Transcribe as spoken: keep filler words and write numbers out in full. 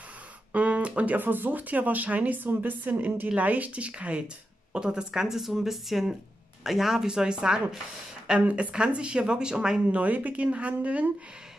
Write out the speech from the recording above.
Und ihr versucht hier wahrscheinlich so ein bisschen in die Leichtigkeit oder das Ganze so ein bisschen, ja, wie soll ich sagen, ähm, es kann sich hier wirklich um einen Neubeginn handeln.